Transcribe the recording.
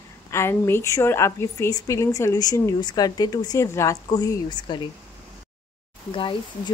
And make sure आप ये face peeling solution use करते तो उसे रात को ही यूज़ करें। गाइस, जो